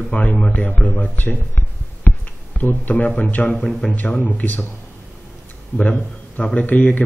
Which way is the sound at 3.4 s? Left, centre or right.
Centre.